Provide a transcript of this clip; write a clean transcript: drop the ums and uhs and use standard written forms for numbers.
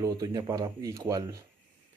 Luto niya para equal.